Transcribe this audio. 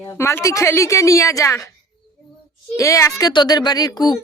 মালতি খেলিকে নিয়ে যা, এ আজকে তোদের বাড়ির কুক।